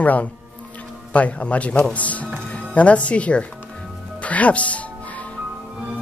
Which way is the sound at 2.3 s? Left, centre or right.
Centre.